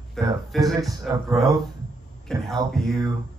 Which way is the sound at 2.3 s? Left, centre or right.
Centre.